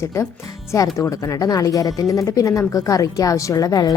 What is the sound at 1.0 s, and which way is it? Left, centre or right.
A woman's voice, left.